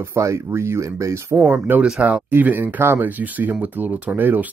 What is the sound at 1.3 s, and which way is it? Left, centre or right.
Speech, right.